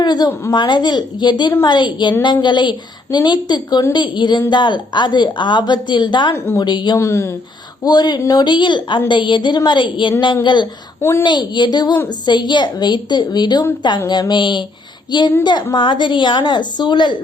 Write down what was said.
எப்பொழுதும் மனதில் எதிர்மறை எண்ணங்களை நினைத்து கொண்டு இருந்தால் அது ஆபத்தில்தான் முடியும். ஒரு நொடியில் அந்த எதிர்மறை எண்ணங்கள் உன்னை எதுவும் செய்ய வைத்து விடும் தங்கமே. எந்த மாதிரியான சூழல்.